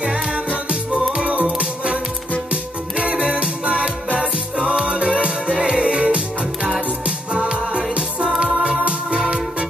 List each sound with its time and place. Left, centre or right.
0.0 s music: right
8.6 s organ: right